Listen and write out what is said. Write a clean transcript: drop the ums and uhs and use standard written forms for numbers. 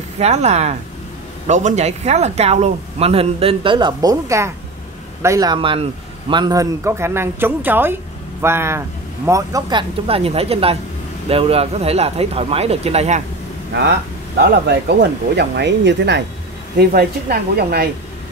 Khá là độ phân giải khá là cao luôn, màn hình lên tới là 4K. Đây là màn hình có khả năng chống chói và mọi góc cạnh chúng ta nhìn thấy trên đây đều có thể là thấy thoải mái được trên đây ha. Đó là về cấu hình của dòng máy như thế này. Thì về chức năng của dòng này.